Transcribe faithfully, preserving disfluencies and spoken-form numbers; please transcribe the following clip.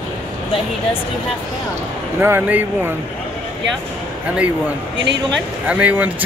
But he does do half pound. No, I need one. Yep. I need one. You need one? I need one.